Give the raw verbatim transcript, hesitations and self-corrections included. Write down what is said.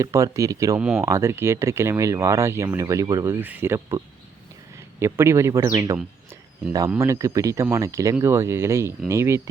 எதிர்பார்த்து இருக்கிறோமோ அதற்கு ஏற்ற கிழமையில் வாராகி அம்மனை வழிபடுவது சிறப்பு. எப்படி வழிபட வேண்டும்? இந்த அம்மனுக்கு பிடித்தமான கிழங்கு வகைகளை நெய்வேத்தியம்.